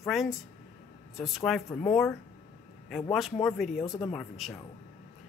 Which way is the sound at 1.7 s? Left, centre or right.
Centre.